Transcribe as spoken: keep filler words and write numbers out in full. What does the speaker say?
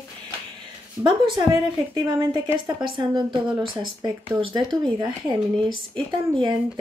Vamos a ver efectivamente qué está pasando en todos los aspectos de tu vida, Géminis, y también